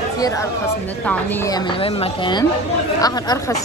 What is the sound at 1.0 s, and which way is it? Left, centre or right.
Speech, centre.